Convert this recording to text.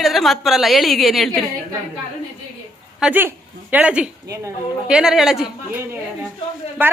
ಹೇಳಿದ್ರೆ ಮಾತು ಬರಲ್ಲ. ಹೇಳಿ ಈಗ, ಏನು ಹೇಳ್ತೀರಿ ಅಜ್ಜಿ? ಹೇಳಜ್ಜಿ, ಏನಾರು ಹೇಳಜ್ಜಿ. ಬಾರ.